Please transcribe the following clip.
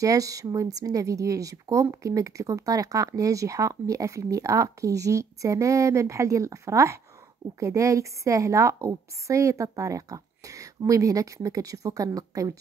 الدجاج. المهم نتمنى فيديو يعجبكم. كما قلت لكم طريقه ناجحة 100%، كيجي تماما بحال ديال الأفراح، وكذلك سهلة وبسيطة الطريقة. المهم هنا كيف ما كتشوفوا كنقيو.